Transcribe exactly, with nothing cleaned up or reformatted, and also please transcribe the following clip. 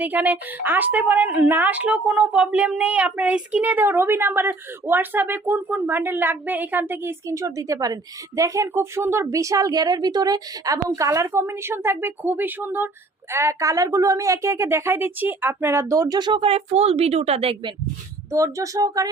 এখানে আসতে পারেন, না আসলেও কোনো প্রবলেম নেই। আপনারা স্ক্রিনে দেওয়া রবি নাম্বারের হোয়াটসঅ্যাপে কোন কোন বান্ডেল লাগবে এখান থেকে স্ক্রিনশট দিতে পারেন। দেখেন খুব সুন্দর বিশাল ঘেরের ভিতরে এবং কালার কম্বিনেশন থাকবে খুবই সুন্দর। কালারগুলো আমি একে একে দেখাই দিচ্ছি, আপনারা ধৈর্য সহকারে ফুল ভিডিওটা দেখবেন, ধৈর্য সহকারে।